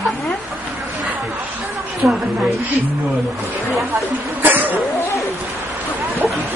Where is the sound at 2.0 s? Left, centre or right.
Right.